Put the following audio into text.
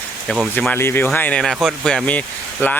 เดี๋ยวผมจะมารีวิวให้ในอนาคตเผื่อมีร้าน